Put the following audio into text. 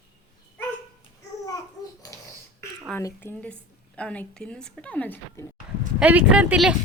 ಅವನಿಗೆ ತಿನ್ನಿಸ್ಬಿಟ್ಟು ಆಮೇಲೆ ಸಿಗ್ತೀನಿ. ಏ ವಿಕ್ರಾಂತ್, ಇಲ್ಲಿ.